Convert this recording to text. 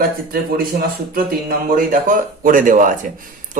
চিত্রের পরিসীমা সূত্র 3 নম্বরেই দেখো করে দেওয়া আছে। তো।